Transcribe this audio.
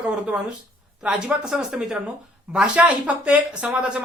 करतो माणूस? तर अजिबात तसं नसतं मित्रांनो. भाषा ही फक्त एक संवादाचं.